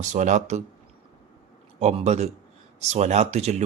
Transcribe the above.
സ്വലാത്ത്. 9. സ്വലാത്ത് ചൊല്ലുക.